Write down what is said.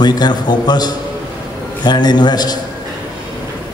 We can focus and invest.